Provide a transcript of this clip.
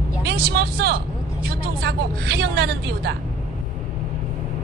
맹심 없어. 교통사고 하영 나는 디우다.